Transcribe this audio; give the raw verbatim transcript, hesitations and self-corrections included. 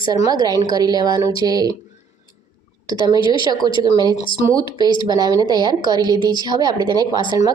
મિક્સરમાં ગ્રાઇન્ડ કરી લેવાનું છે. તો તમે જોઈ શકો છો કે મેં સ્મૂથ પેસ્ટ બનાવીને તૈયાર કરી લીધી છે. હવે આપણે તેને એક વાસણમાં